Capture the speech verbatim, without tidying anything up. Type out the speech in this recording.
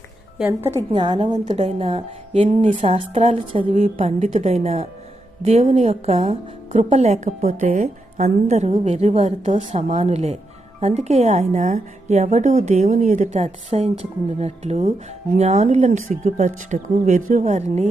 ఎంతటి జ్ఞానవంతుడైనా, ఎన్ని శాస్త్రాలు చదివి పండితుడైనా దేవుని యొక్క కృప లేకపోతే అందరూ వెర్రివారితో సమానులే. అందుకే ఆయన ఎవడూ దేవుని ఎదుట అతిశయించకుండునట్లు జ్ఞానులను సిగ్గుపరచుటకు వెర్రివారిని.